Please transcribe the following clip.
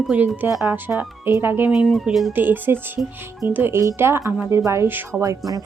পুজো দিতে আসা, এর আগে আমি পুজো দিতে এসেছি, কিন্তু এইটা আমাদের বাড়ির সবাই মানে।